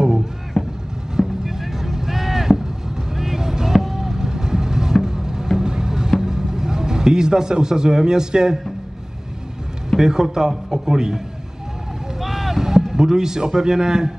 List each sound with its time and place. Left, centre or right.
0.6 s vehicle: centre
1.1 s vehicle: centre
3.2 s music: centre
3.9 s vehicle: centre
5.0 s music: right
6.2 s speech: centre
9.9 s a man's voice: centre
12.2 s a sound: centre